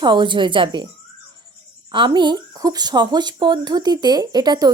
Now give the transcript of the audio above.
সহজ হয়ে যাবে। আমি খুব সহজ পদ্ধতিতে এটা।